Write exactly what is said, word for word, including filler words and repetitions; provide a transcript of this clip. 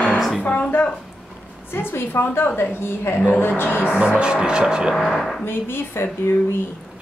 Found out, since we found out that he had No, allergies, not much discharge yet. Maybe February.